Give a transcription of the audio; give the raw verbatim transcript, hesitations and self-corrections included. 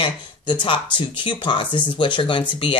The top two coupons. This is what you're going to be